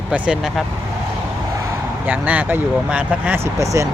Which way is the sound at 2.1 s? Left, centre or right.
Right.